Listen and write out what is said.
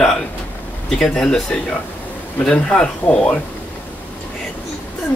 Där. Det kan jag inte heller säga. Men den här har en liten.